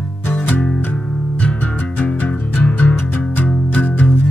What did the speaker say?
(no speech)